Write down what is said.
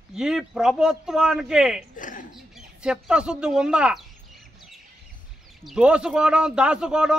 ఈ ప్రభుత్వానికి చిత్తశుద్ధి ఉందా? దోసుకోవడం దాచుకోవడం.